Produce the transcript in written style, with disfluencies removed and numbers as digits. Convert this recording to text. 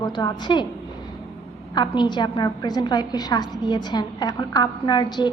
আছে? আপনি যে আপনার প্রেজেন্ট ওয়াইফকে শাস্তি দিয়েছেন, এখন আপনার যে